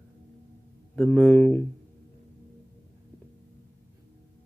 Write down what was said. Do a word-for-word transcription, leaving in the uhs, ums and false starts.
The moon.